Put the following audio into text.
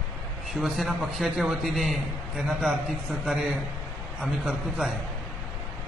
शिवसेना पक्षाच्या वतीने त्यांना तर आर्थिक सहकार्य आम्ही करतोच आहे.